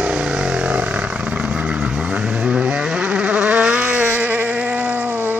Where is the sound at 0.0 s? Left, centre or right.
Right.